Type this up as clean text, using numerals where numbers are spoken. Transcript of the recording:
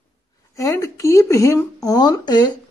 And keep him on a